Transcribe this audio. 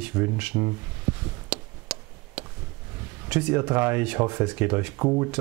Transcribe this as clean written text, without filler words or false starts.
Wünschen. Tschüss ihr drei, ich hoffe, es geht euch gut.